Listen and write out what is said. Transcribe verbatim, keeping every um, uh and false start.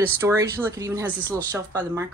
Storage. Look, it even has this little shelf by the microwave.